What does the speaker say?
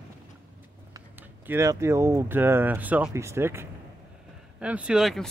Get out the old selfie stick and see what I can